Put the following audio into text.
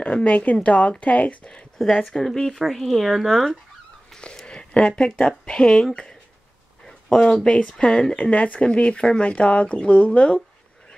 I'm making dog tags, so that's going to be for Hannah. And I picked up pink oil-based pen, and that's going to be for my dog Lulu.